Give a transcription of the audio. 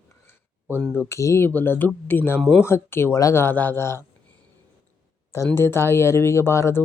ಒಂದು ಕೇವಲ ದುಡ್ಡಿನ ಮೋಹಕ್ಕೆ ಒಳಗಾದಾಗ ತಂದೆ ತಾಯಿ ಅರಿವಿಗೆ ಬಾರದು.